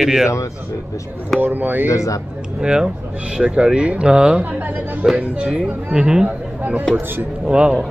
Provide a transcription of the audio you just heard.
خرمایی. Yeah. شکری. برنجی. نخودچی. Wow.